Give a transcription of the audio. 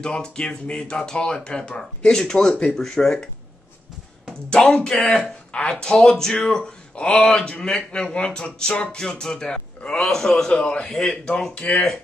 Don't give me the toilet paper. Here's your toilet paper, Shrek. Donkey! I told you! Oh, you make me want to choke you to death. Oh, I hate donkey.